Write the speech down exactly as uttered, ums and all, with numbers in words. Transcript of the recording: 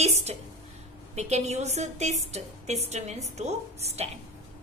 Tist. We can use tist. Tist means to stand.